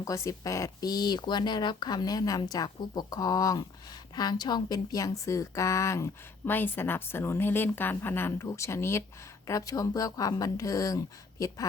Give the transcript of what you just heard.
กว่า 18 ปี ควรได้รับคำแนะนำจากผู้ปกครอง ทางช่องเป็นเพียงสื่อกลาง ไม่สนับสนุนให้เล่นการพนันทุกชนิด รับชมเพื่อความบันเทิง ผิดพลาด